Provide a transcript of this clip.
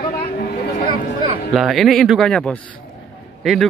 Lah, ini indukannya, Bos. Induk.